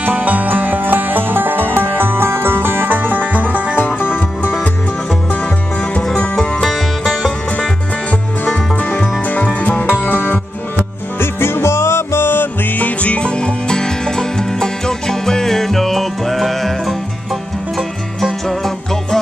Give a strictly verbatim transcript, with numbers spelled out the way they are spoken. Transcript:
If your woman leaves you, don't you wear no black. Some cold